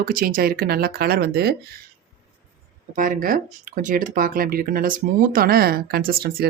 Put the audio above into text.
Change ஆகிருக்கு நல்லா colour வந்து. பாருங்கள், கொஞ்சம் எடுத்து பார்க்கலாம் எப்படி இருக்குது. நல்லா ஸ்மூத்தான கன்சிஸ்டன்சியில்.